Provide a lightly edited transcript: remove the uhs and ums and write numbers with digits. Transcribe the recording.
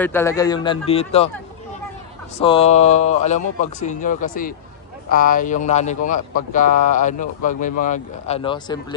Talaga yung nandito. So, alam mo pag senior kasi yung nanay ko nga pagka ano, pag may mga ano, simple.